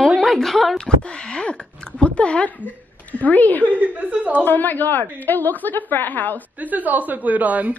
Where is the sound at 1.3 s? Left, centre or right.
Left.